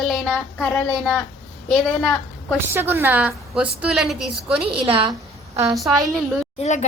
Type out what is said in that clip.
కర్రలైనా ఏదైనా కొచ్చగున్న వస్తువులని తీసుకొని ఇలా సాయిల్ని ఇలా.